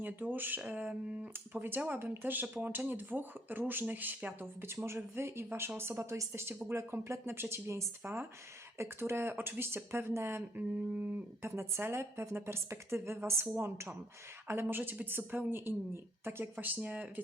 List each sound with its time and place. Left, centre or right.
0.0 s speech: right
10.9 s speech: right
11.4 s speech: right